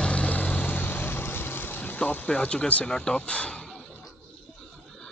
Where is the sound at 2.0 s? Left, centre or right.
Left.